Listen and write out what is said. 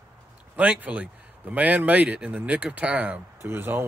Thankfully, the man made it in the nick of time to his own.